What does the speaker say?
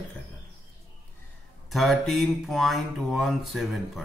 13.17%।